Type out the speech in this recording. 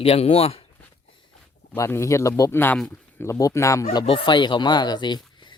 เลี้ยงงัว บัดนี้เฮ็ดระบบน้ำระบบไฟเข้ามาก็สิ